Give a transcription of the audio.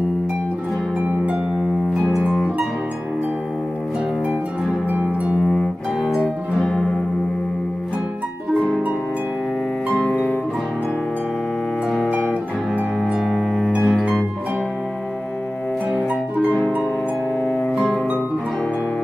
(no speech)